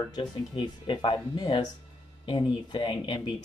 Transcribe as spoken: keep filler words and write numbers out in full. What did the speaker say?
Just in case if I miss anything in between.